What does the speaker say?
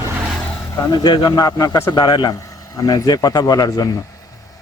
তো আমি যে জন্য আপনার কাছে দাঁড়াইলাম, মানে যে কথা বলার জন্য।